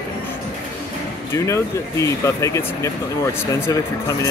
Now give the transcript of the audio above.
Do know that the buffet gets significantly more expensive if you're coming